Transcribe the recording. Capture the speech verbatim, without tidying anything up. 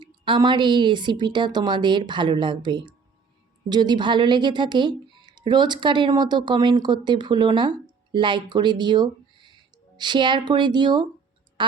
আমার এই রেসিপিটা তোমাদের ভালো লাগবে। যদি ভালো লেগে থাকে রোজকারের মতো কমেন্ট করতে ভুলো না, লাইক করে দিও, শেয়ার করে দিও।